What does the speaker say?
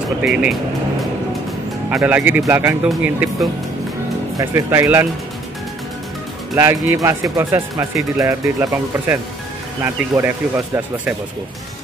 Seperti ini. Ada lagi di belakang tuh ngintip tuh facelift Thailand. Lagi masih proses, masih di 80%. Nanti gua review kalau sudah selesai bosku.